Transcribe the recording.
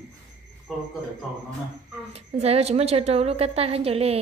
Có thể trò nó nè. Giờ chỉ muốn cho trâu lúc cái ta khán giả lệ.